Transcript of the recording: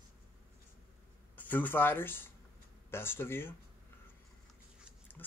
Foo Fighters, Best of You.